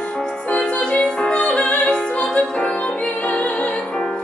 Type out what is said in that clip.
Chcę co dzień znaleźć złoty promień.